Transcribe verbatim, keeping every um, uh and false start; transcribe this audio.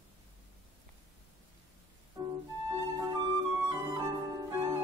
(no speech)